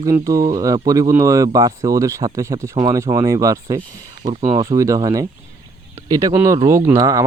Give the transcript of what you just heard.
কিন্তু পরিপূর্ণভাবে বাড়ছে, ওদের সাথে সাথে সমানে সমানেই বাড়ছে, ওর কোনো অসুবিধা হয় নাই। এটা কোনো রোগ না।